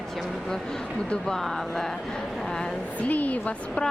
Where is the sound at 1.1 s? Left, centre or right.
Centre.